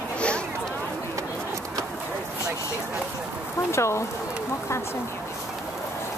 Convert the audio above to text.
Come on, Joel. Walk faster.